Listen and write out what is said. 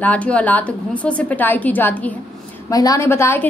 लाठी और लात घूंसों से पिटाई की जाती है। महिला ने बताया कि